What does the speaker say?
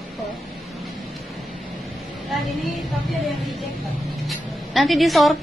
Nah, ini tapi ada yang reject nggak? Nanti disortir.